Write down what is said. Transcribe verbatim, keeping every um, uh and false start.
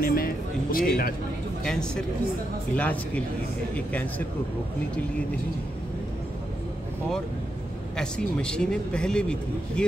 में उसके इलाज में। कैंसर के इलाज के लिए है, ये कैंसर को रोकने के लिए नहीं है। और ऐसी मशीनें पहले भी थी। ये।